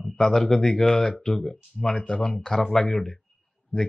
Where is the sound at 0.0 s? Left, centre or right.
Centre.